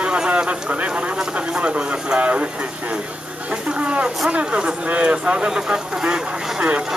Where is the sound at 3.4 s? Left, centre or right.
Right.